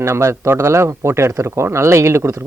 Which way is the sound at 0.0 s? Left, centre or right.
Right.